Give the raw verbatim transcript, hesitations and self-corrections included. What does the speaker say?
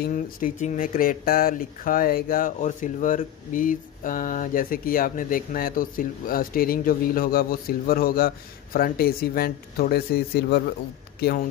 Stitching में Creta लिखा आएगा और सिल्वर भी, जैसे कि आपने देखना है तो स्टीयरिंग जो व्हील होगा वो सिल्वर होगा। Front AC vent थोड़े से सिल्वर के होंगे।